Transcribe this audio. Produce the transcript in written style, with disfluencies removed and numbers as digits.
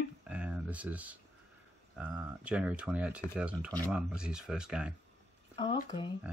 And this is January 28, 2021 was his first game. Oh, okay.